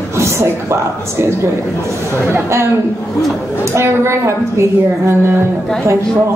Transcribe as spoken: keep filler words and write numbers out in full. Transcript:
I was like, wow, this guy's great. Um, and we're very happy to be here, and uh, thank you all.